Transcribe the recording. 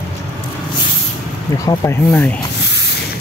เดี๋ยวเข้าไปข้างใน